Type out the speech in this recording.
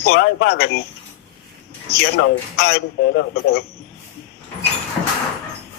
โอ้ย พากันเขียนเอา ถ่ายรูปเอาแล้วก็ได้